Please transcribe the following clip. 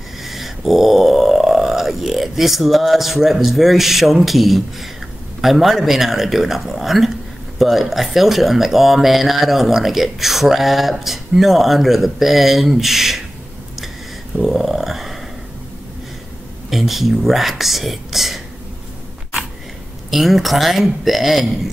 Oh, yeah, this last rep was very shonky. I might have been able to do another one, but I felt it. I'm like, oh man, I don't want to get trapped. Not under the bench. Oh. And he racks it. Incline bench.